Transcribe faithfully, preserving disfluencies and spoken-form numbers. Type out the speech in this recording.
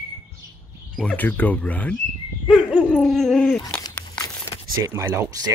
Want to go run? Sit, Milo, sit.